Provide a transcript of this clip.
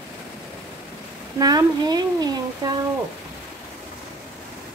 น้ำแฮงๆ เจ้า